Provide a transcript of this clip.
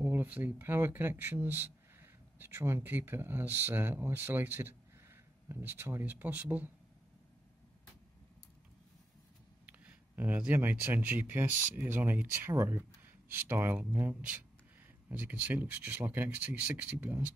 All of the power connections to try and keep it as isolated and as tidy as possible. The MA10 GPS is on a Tarot style mount. As you can see, it looks just like an XT60, but it has